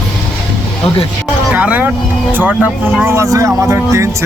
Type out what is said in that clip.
ওকে, correct 6টা 15 বাজে আমাদের ট্রেন।